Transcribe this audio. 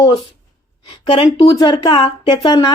कारण तू जर का त्याचा नाद.